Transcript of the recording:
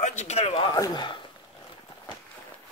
아, 기다려봐. 아이고.